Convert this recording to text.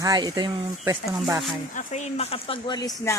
Ito yung pwesto ng bahay. Ako'y makapagwalis na.